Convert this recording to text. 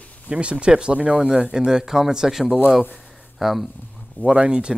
Give me some tips. Let me know in the comment section below what I need to